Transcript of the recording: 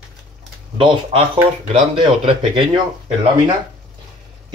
Dos ajos grandes o tres pequeños en lámina.